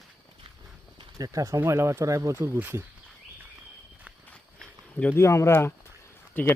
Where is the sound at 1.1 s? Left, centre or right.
Right.